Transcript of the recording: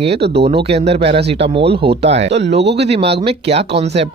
तो दोनों के अंदर पैरासीटामोल होता है। तो लोगों के दिमाग में क्या कॉन्सेप्ट